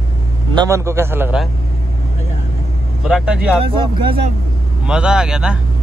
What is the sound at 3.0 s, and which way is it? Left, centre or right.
Speech, centre.